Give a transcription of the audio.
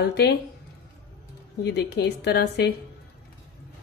डालते हैं। ये देखें इस तरह से।